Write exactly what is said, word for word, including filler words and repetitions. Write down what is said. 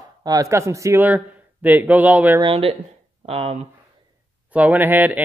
Uh, it's got some sealer that goes all the way around it. Um, so I went ahead